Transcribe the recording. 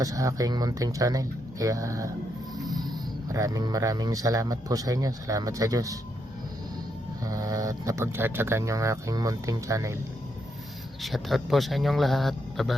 Sa aking munting channel. Kaya maraming maraming salamat po sa inyo. Salamat sa Diyos. At napagtsatsagaan niyo ang aking munting channel. Shout out po sa inyong lahat. Bye bye.